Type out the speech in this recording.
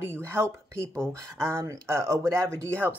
Do you help people or whatever? Do you help